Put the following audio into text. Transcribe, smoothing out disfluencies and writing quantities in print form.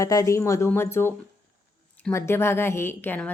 आधी मधोमध जो मध्यभाग आहे कॅनव्हास.